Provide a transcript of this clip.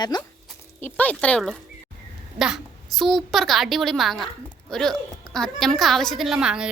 ആയിരുന്നു. ഇപ്പോൾ ഇത്രയേ ഉള്ളൂ. ദാ സൂപ്പർ അടിപൊളി മാങ്ങ. ഒരു നമുക്ക് ആവശ്യത്തിനുള്ള മാങ്ങ.